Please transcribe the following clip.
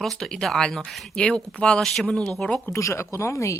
Просто ідеально. Я його купувала ще минулого року, дуже економний.